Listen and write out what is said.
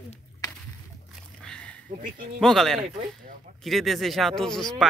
Um pequenininho. Bom, galera, queria desejar a todos os pais.